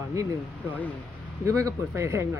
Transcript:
นิดนึงรอนิดนึงหรือไม่ก็เปิดไฟแรงหน่อย